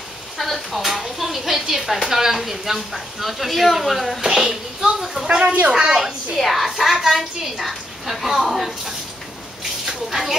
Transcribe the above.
他的头啊，我说你可以借摆漂亮一点，这样摆，然后就学姐帮你。哎，你桌子可不可以擦一下？擦干净啊！哦。我。